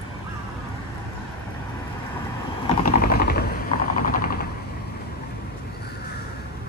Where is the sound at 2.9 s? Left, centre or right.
Left.